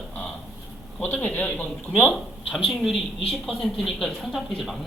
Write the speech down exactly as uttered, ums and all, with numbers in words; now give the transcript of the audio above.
아. 그럼 어떻게 돼요? 이건 그러면 잠식률이 이십 퍼센트니까 상장 폐지 막는.